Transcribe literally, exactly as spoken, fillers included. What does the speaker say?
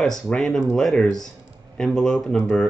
S random letters, envelope number.